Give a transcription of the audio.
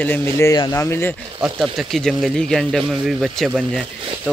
चले मिले या ना मिले, और तब तक कि जंगली के अंडे में भी बच्चे बन जाएं। तो।